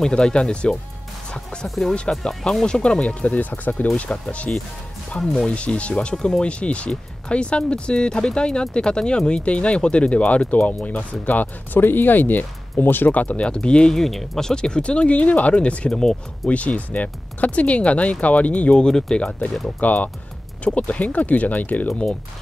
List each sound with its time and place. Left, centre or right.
0.0 s speech: centre
13.9 s speech: centre
15.9 s speech: centre
16.4 s speech: left